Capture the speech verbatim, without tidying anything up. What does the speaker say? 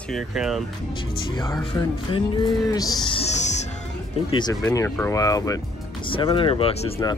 Two-year crown. G T R front fenders. I think these have been here for a while, but seven hundred bucks is not